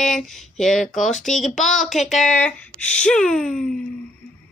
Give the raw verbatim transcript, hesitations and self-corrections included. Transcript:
Here goes the ball kicker. Shoom.